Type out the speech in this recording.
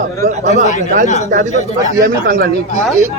बाबा, काल त्या दिसा तुका सीएमीन सांगला न्ही की एक.